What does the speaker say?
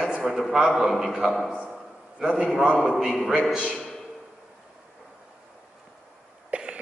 That's where the problem becomes. Nothing wrong with being rich.